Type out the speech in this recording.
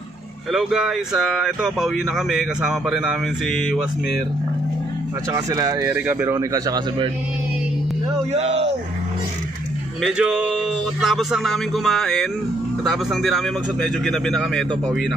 Hello guys, ito pauwi na kami. Kasama pa rin namin si Wasmir at saka sila Erica, Veronica, at saka si Bert. Yo, yo! Medyo katapos lang namin kumain, katapos lang din namin mag-shoot, medyo ginabi na kami. Ito, pauwi na.